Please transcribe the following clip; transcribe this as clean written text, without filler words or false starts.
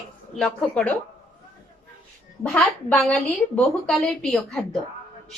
লক্ষ্য করো, ভাত বাঙালির বহুকালের প্রিয় খাদ্য।